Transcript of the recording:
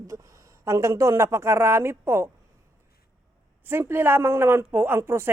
Hanggang doon, napakarami po. Simple lamang naman po ang proseso.